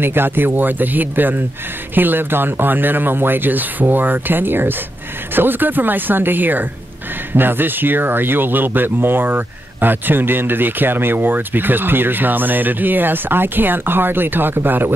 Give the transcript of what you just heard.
He got the award that he lived on minimum wages for 10 years. So it was good for my son to hear. Now, this year, are you a little bit more tuned into the Academy Awards because Peter's nominated? Yes, I can't hardly talk about it.